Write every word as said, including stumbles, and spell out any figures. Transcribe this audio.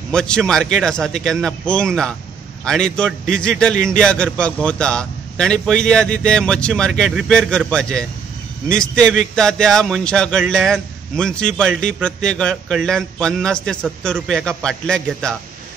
मच्छी मार्केट आसा ते केन्ना पळोवंक ना आनी तो डिजिटल इंडिया करपाक भोंवता. तांणी पयलीं आदी ते मच्छी मार्केट रिपेर करपाचें. नुस्तें विकता त्या मनशा कडल्यान मुन्सिपाल्टी प्रत्येक कडल्यान पन्नास ते सत्तर रुपया एका पाटल्याक घेता.